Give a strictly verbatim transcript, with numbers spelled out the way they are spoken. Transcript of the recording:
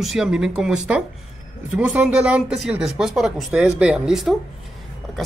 Miren cómo está. Estoy mostrando el antes y el después para que ustedes vean, ¿listo? Acá.